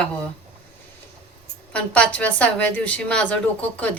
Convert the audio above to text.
पण पाचव्या सहाव्या दिवशी माझं डोकं कधी.